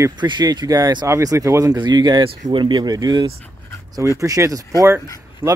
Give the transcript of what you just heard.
We appreciate you guys. Obviously, if it wasn't because of you guys, we wouldn't be able to do this. So we appreciate the support. Love.